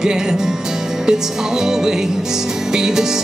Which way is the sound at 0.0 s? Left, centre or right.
Centre.